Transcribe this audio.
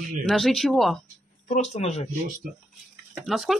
Ножи чего? Просто ножи. Просто. Насколько?